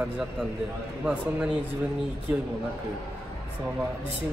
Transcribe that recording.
感じだったんで、まあ、そんなに自分に勢いもなく、そのまま自信。